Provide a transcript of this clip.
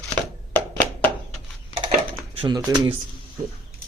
সুন্দর করে মিক্স।